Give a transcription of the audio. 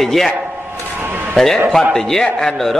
យៈ ឃើញទេ? ភទ្ទយៈ អនុរ